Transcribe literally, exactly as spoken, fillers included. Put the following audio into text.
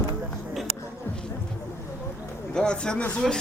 Да, це не зовсім.